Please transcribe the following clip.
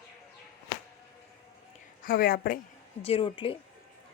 હવે આપણે જે રોટલી